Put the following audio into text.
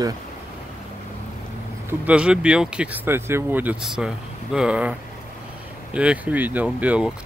Тут даже белки, кстати, водятся. Да, я их видел, белок.